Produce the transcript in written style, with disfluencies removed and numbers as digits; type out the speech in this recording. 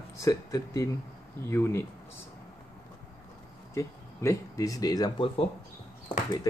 Surd 13 units. Okay, boleh? This is the example for vector.